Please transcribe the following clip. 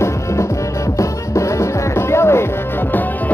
Начинает белый.